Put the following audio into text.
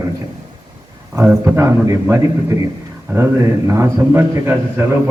ஆரம்பித்தேன். அது அப்போ தான் அதனுடைய மதிப்பு தெரியும். அதாவது நான் சம்பாதிச்ச காசு செலவு.